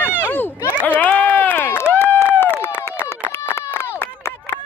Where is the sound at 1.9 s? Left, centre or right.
Left.